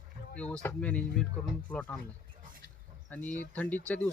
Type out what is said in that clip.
व्यवस्थित मॅनेजमेंट करून प्लॉट आणला आणि थंडीच्या दिवस.